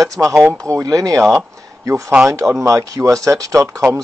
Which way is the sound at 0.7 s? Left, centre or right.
Right.